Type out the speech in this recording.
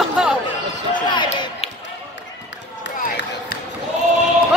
Try, babe. Try.